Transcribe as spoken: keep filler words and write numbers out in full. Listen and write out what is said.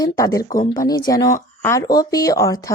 তাদের কোম্পানি যেন আরওপি অর্থাৎ।